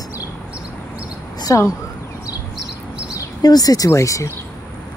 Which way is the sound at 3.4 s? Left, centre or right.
Left.